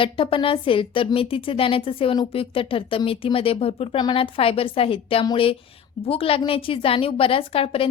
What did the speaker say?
लठ्ठपणा असेल तर मेथीचे दाण्याचं सेवन उपयुक्त ठरतं. मेथीमध्ये भरपूर प्रमाणात फायबर्स आहेत, त्यामुळे भूक लागण्याची जाणीव बऱ्याच काळपर्यंत.